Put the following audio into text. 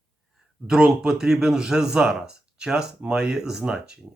Дрон потрібен вже зараз. Час має значення.